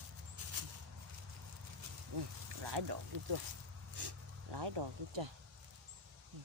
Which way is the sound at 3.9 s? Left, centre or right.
Right.